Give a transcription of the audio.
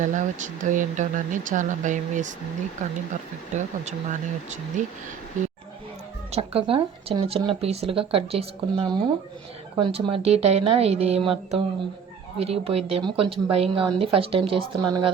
ఎలా వచ్చిందో ఏంటోనని చాలా భయం వేసింది, కానీ పర్ఫెక్ట్గా కొంచెం బాగానే వచ్చింది. చక్కగా చిన్న చిన్న పీసులుగా కట్ చేసుకుందాము. కొంచెం అటు ఇటు అయినా ఇది మొత్తం విరిగిపోయిద్దేమో, కొంచెం భయంగా ఉంది. ఫస్ట్ టైం చేస్తున్నాను కదా.